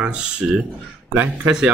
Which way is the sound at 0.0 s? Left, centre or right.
Centre.